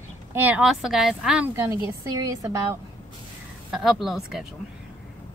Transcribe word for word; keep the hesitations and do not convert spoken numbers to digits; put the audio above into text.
And also, guys, I'm gonna get serious about the upload schedule.